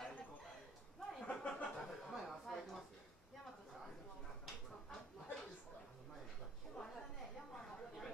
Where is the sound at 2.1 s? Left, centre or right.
Centre.